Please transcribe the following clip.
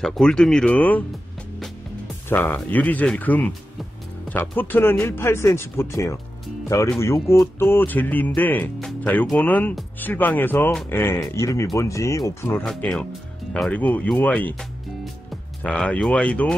자, 골드미르. 자, 유리젤 금. 자, 포트는 18cm 포트예요. 자, 그리고 요것도 젤리인데, 자, 요거는 실방에서, 예, 이름이 뭔지 오픈을 할게요. 자, 그리고 요 아이. 자, 요 아이도.